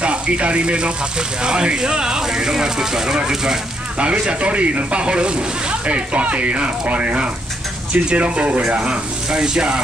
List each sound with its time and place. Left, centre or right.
0.0 s speech: right; by 3.2 s centre
4.0 s speech: right
8.6 s speech: centre